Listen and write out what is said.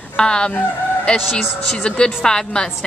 As she's a good 5 months.